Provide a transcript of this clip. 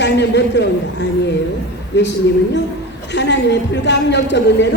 않으면 못 들어온다. 아니에요. 예수님은요, 하나님의 불가항력적 은혜로.